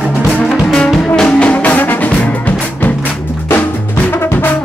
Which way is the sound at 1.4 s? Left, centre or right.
Left.